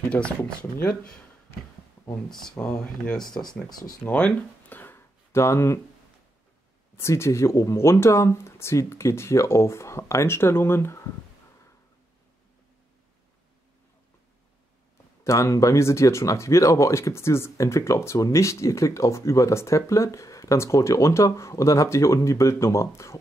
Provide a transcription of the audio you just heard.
Wie das funktioniert. Und zwar hier ist das Nexus 9. Dann zieht ihr hier oben runter, geht hier auf Einstellungen. Dann bei mir sind die jetzt schon aktiviert, aber bei euch gibt es diese Entwickleroption nicht. Ihr klickt auf über das Tablet, dann scrollt ihr runter und dann habt ihr hier unten die Buildnummer.